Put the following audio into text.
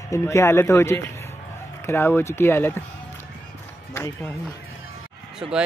इनकी हालत हो चुकी, ख़राब हो चुकी है हालत।